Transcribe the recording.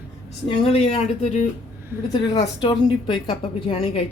ഞങ്ങൾ ഈ ഇവിടുത്തെ ഒരു റെസ്റ്റോറൻറ്റിൽ പോയി കപ്പ ബിരിയാണി കഴിച്ചു.